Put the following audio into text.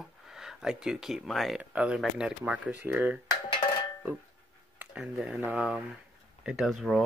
I do keep my other magnetic markers here. Oop. And then it does roll.